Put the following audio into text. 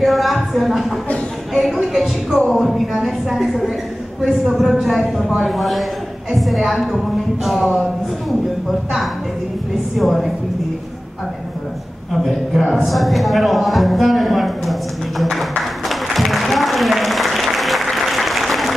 Orazio no, è lui che ci coordina, nel senso che questo progetto poi vuole essere anche un momento di studio importante, di riflessione, quindi va bene allora. Vabbè, grazie. Però per dare, grazie, per dare